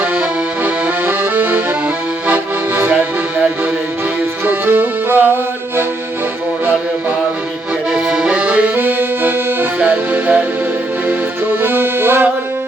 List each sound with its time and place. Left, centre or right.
0.0 s accordion: right
4.4 s music: right
7.9 s accordion: centre; by 9.6 s right
9.8 s music: right
11.6 s accordion: right